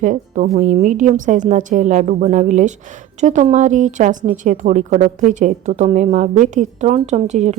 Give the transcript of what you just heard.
તો હું અહીં મીડિયમ સાઇઝના છે લાડુ બનાવી લઈશ. જો તમારી ચાસણી છે થોડી કડક થઈ જાય તો તમે એમાં 2થી 3 ચમચી જેટલો.